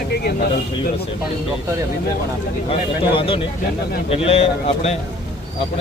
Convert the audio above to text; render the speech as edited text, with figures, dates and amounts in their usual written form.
Murder થયું હશે. ડૉક્ટરે અભિપ્રાય પણ આપી. હા, એ તો વાંધો નહીં. એટલે આપણે.